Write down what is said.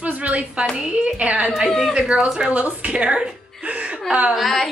It was really funny, and I think the girls were a little scared.